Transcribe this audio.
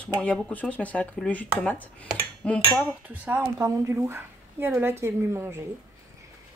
Bon, il y a beaucoup de sauce, mais c'est avec le jus de tomate. Mon poivre, tout ça, en parlant du loup. Il y a Lola qui est venue manger.